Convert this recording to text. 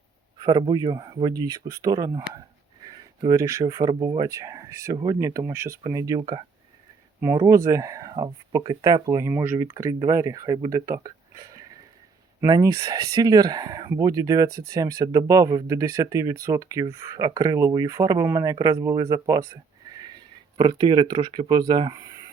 Фарбую водійську сторону. Вирішив фарбувати сьогодні, тому що з понеділка морози, а поки тепло і можу відкрити двері, хай буде так. Наніс сілер Body 970, додав до 10% акрилової фарби, у мене якраз були запаси. Протири трошки поза.